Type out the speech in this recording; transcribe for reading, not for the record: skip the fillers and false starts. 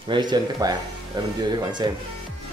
Ngay trên các bạn, để mình đưa cho các bạn xem.